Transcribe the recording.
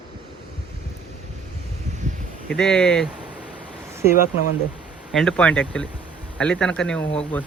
ಇದೇ ಸೀವಾಕ್ನ ಒಂದು end point actually. ಅಲ್ಲಿ ತನಕ ನೀವು ಹೋಗ್ಬೋದು.